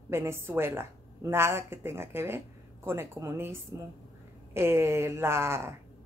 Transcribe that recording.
Venezuela. Nada que tenga que ver con el comunismo, la